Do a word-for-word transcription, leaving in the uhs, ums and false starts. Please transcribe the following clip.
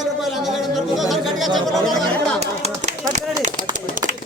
రూపాయలు అందజేయడం జరుగుతుంది. ఒకసారి గట్టిగా చప్పట్లు కొట్టాలి వారికి కూడా.